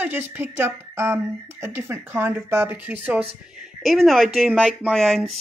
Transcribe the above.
I just picked up a different kind of barbecue sauce. Even though I do make my own